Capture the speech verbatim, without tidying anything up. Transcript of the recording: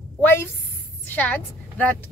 Wife's shirts that.